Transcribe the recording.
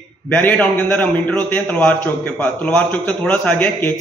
बहरिया town के अंदर हम इंटर होते हैं तलवार चौक के पास। तलवार चौक से थोड़ा सा आगे केक।